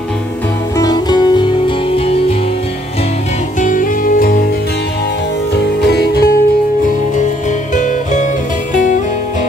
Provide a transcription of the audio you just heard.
(no speech)